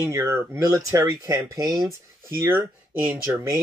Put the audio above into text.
Your military campaigns here in Germania.